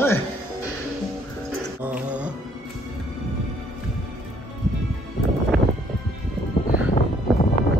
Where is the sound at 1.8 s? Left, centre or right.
Centre.